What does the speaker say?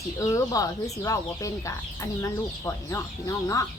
สิเออบ่ หรือสิเว้าบ่เป็นกะ อันนี้มันลูกข่อยเนาะพี่น้องเนาะ